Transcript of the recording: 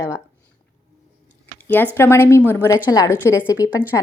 याचप्रमाणे मी मुरमुऱ्याच्या लाडूची रेसिपी पण छान.